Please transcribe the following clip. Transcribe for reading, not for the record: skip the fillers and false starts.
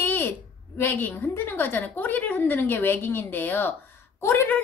Wagging, 흔드는 거잖아요. 꼬리를 흔드는 게 wagging인데요. 꼬리를